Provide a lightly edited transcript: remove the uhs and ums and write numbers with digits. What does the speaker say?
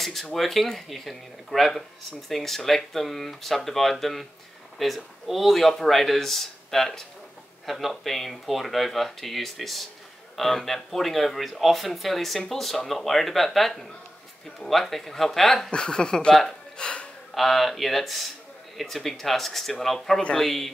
Basics are working. You can, you know, grab some things, select them, subdivide them. There's all the operators that have not been ported over to use this. Now, porting over is often fairly simple, so I'm not worried about that. And if people like, they can help out. But yeah, it's a big task still, and I'll probably